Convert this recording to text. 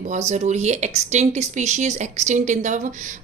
बहुत ज़रूरी है। Extinct species, extinct in the